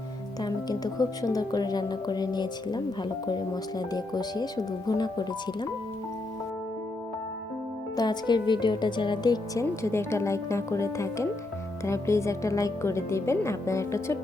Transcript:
তো আমি কিন্তু খুব সুন্দর করে রান্না করে নিয়েছিলাম, ভালো করে মশলা দিয়ে কষিয়ে শুধু ভুনা করেছিলাম। তো আজকের ভিডিওটা যারা দেখছেন, যদি একটা লাইক না করে থাকেন তারা প্লিজ একটা লাইক করে দিবেন। আপনার একটা ছোট্ট